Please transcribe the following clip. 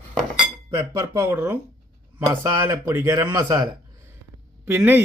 Pepper പൗഡറും മസാലപ്പൊടി, ഗരം മസാല, പിന്നെ.